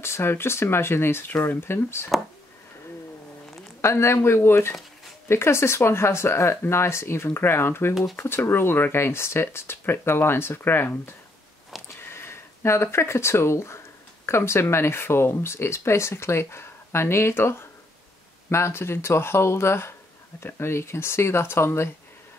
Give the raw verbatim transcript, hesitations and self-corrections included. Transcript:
So just imagine these are drawing pins. And then we would, because this one has a nice even ground, we will put a ruler against it to prick the lines of ground. Now the pricker tool comes in many forms. It's basically a needle mounted into a holder. I don't know whether you can see that on the